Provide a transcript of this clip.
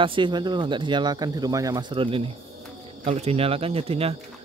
Itu memang nggak dinyalakan di rumahnya Mas Run ini. Kalau dinyalakan jadinya.